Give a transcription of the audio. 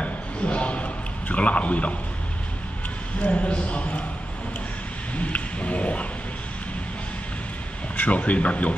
这个辣的味道。哇，吃到嘴里边比较。